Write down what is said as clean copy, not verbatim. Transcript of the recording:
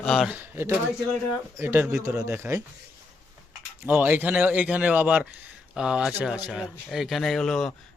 আর এটার ভিতরে দেখাই। ও, এখানেও আবার, আচ্ছা আচ্ছা, এখানে হলো।